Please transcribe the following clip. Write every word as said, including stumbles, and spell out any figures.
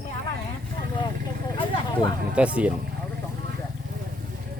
ปุ่นตะเสียน